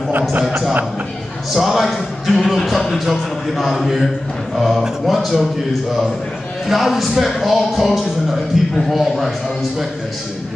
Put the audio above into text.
Multi-talented. So I like to do a little couple of jokes when I'm getting out of here. One joke is, I respect all cultures and people of all rights. I respect that shit.